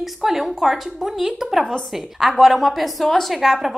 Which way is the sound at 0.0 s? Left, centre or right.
Centre.